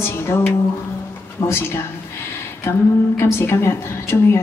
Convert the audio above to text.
時都冇時間。咁今時今日，終於有。